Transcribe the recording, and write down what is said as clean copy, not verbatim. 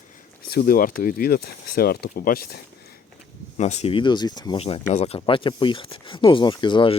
Всюди варто відвідати, все варто побачити. У нас є відео звідти, можна навіть на Закарпаття поїхати. Ну, знову ж таки, залежить.